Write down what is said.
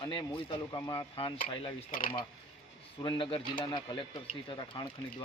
અને મૂળી તાલુકામાં થાન, સાયલા વિસ્તારોમાં સુરેન્દ્રનગર જિલ્લાના કલેક્ટરશ્રી તથા ખાણ ખનીજ.